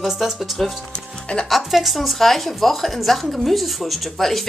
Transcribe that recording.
Was das betrifft, eine abwechslungsreiche Woche in Sachen Gemüsefrühstück, weil ich